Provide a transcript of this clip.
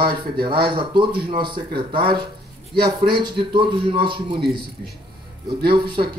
Federais, a todos os nossos secretários e à frente de todos os nossos munícipes. Eu devo isso aqui.